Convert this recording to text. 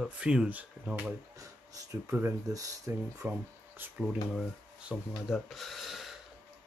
fuse, you know, like to prevent this thing from exploding or something like that.